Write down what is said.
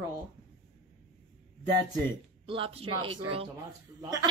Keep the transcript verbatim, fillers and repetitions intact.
Roll. That's it. Lobster, lobster egg roll. Lobster.